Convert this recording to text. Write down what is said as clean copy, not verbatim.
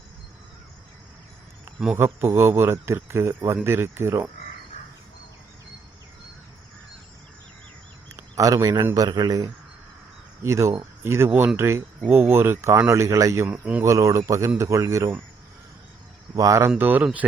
முகப்பு கோபுரத்திற்கு வந்திருக்கிறோம். அருமை நண்பர்களே, இதோ இதுபோன்றே ஒவ்வொரு காணொளிகளையும் உங்களோடு பகிர்ந்து கொள்கிறோம். வாரந்தோறும்.